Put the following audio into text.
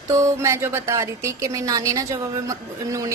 तो मैं जो बता रही थी कि मेरी नानी ना जब हमें नूनी।